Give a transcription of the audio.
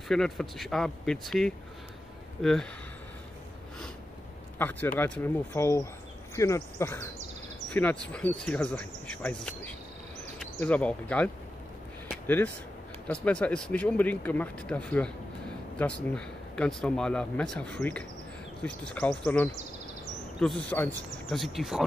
440A BC 1813 MOV 400, ach, 420er sein. Ich weiß es nicht. Ist aber auch egal. Das Messer ist nicht unbedingt gemacht dafür, dass ein ganz normaler Messerfreak sich das kauft, sondern das ist eins, da sieht die Frau.